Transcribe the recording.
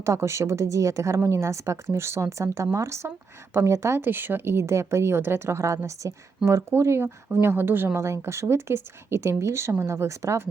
Також ще буде діяти гармонійний аспект між Сонцем та Марсом. Пам'ятайте, що і йде період ретроградності Меркурію, в нього дуже маленька швидкість, і тим більше ми нових справ.